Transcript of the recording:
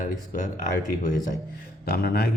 Square RT হয়ে যায়। তো আমরা না।